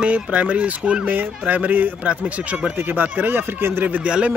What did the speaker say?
में primary school में primary प्राथमिक शिक्षक भर्ती की बात करें या फिर केंद्रीय विद्यालय में।